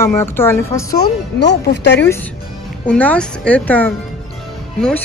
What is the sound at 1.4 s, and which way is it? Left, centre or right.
Speech, left.